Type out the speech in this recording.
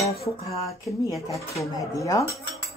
فوقها كمية تاع الثوم هديه.